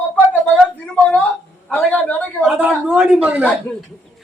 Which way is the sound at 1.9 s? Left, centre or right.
Left.